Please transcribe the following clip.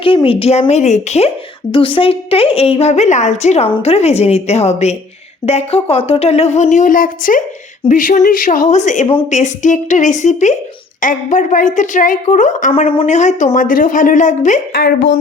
মিডিয়ামে রেখে দু সাইডটাই এইভাবে লালচে রং ধরে ভেজে নিতে হবে। দেখো কতটা লোভনীয় লাগছে। ভীষণই সহজ এবং টেস্টি একটা রেসিপি। একবার বাড়িতে ট্রাই করো, আমার মনে হয় তোমাদেরও ভালো লাগবে। আর।